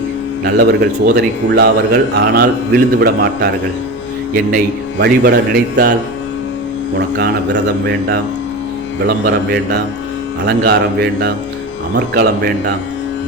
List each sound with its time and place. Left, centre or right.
0.4 s speech: right
7.2 s a man's voice: right